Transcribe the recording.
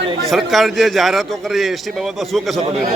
સરકાર જે જાહેરાતો કરી એસટી બાબતમાં શું કહેશો તમે?